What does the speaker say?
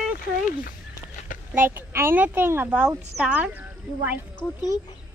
Crazy. Like anything about star, you buy scooty.